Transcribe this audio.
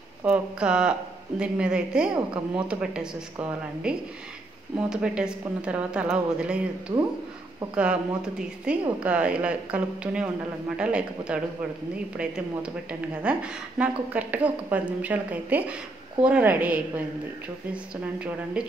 ఒక దీని మీద అయితే ఒక మూత పెట్టేసేసుకోవాలండి. మూత పెట్టేసుకున్న తర్వాత అలా వదిలేయొద్దు, ఒక మూత తీసి ఒక ఇలా కలుపుతూనే ఉండాలన్నమాట, లేకపోతే అడుగు పడుతుంది. ఇప్పుడైతే మూత పెట్టాను కదా, నాకు కరెక్ట్గా ఒక 10 నిమిషాలకైతే కూర రెడీ అయిపోయింది. చూపిస్తున్నాను చూడండి.